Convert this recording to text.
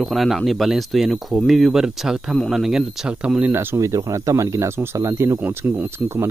Ka·na nang·ni balance-o iano komibeba 300 ong·na nanggen, 300-oni na·song withdraw ka·na gita man·gen. Na·song salanti iano gong 10 gong 10-ko.